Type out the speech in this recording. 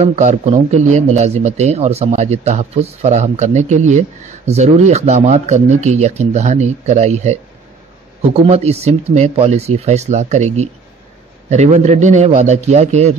कारकुनों के लिए मुलाजिमतें और समाजी तहफ़्फ़ुज़ फराहम करने के लिए ज़रूरी इक़दामात करने की यकीन दहानी कराई है। हुकूमत इस सिमत में पॉलिसी फ़ैसला करेगी। रेवंत रेड्डी ने वादा किया कि।